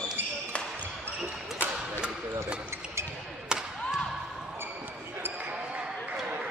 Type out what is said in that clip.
Lidt bedre baner.